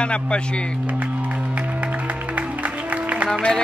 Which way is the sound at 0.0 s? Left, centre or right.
Left.